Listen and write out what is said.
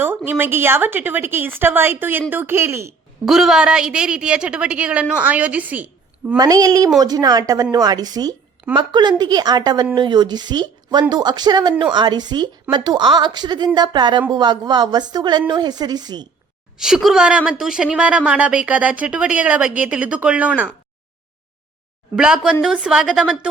ನಿಮಗೆ ಯಾವ ಚಟುವಟಿಕೆ ಇಷ್ಟವಾಯಿತು ಎಂದು ಕೇಳಿ. ಗುರುವಾರ ಇದೇ ರೀತಿಯ ಚಟುವಟಿಕೆಗಳನ್ನು ಆಯೋಜಿಸಿ. ಮನೆಯಲ್ಲಿ ಮೋಜಿನ ಆಟವನ್ನು ಆಡಿಸಿ. ಮಕ್ಕಳೊಂದಿಗೆ ಆಟವನ್ನು ಯೋಜಿಸಿ. ಒಂದು ಅಕ್ಷರವನ್ನು ಆರಿಸಿ ಮತ್ತು ಆ ಅಕ್ಷರದಿಂದ ಪ್ರಾರಂಭವಾಗುವ ವಸ್ತುಗಳನ್ನು ಹೆಸರಿಸಿ. ಶುಕ್ರವಾರ ಮತ್ತು ಶನಿವಾರ ಮಾಡಬೇಕಾದ ಚಟುವಟಿಕೆಗಳ ಬಗ್ಗೆ ತಿಳಿದುಕೊಳ್ಳೋಣ. ಬ್ಲಾಕ್ 1, ಸ್ವಾಗತ ಮತ್ತು.